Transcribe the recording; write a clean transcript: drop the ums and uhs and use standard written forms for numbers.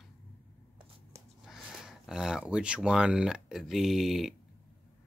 Which won the